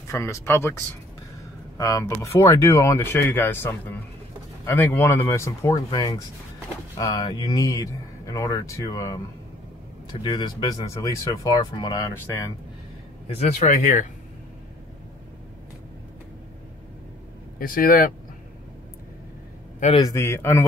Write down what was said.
From this Publix. But before I do, I wanted to show you guys something. I think one of the most important things you need in order to do this business, at least so far from what I understand, is this right here. You see that? That is the